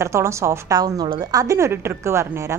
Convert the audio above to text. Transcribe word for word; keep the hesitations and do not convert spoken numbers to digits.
എത്രത്തോളം സോഫ്റ്റ് ആവും എന്നുള്ളത്. അതിനൊരു ട്രിക്ക് പറഞ്ഞുതരാം.